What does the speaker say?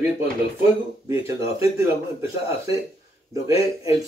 Voy poniendo el fuego, voy echando el aceite y vamos a empezar a hacer lo que es el